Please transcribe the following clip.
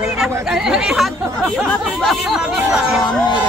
Love you, love you, love you, love you.